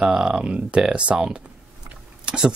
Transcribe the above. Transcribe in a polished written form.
the sound. So.